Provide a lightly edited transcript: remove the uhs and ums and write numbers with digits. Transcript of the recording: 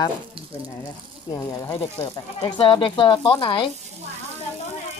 เป็นไหนเนี่ย เนี่ยให้เด็กเสิร์ฟไปเด็กเสิร์ฟเด็กเสิร์ฟโต๊ะไหน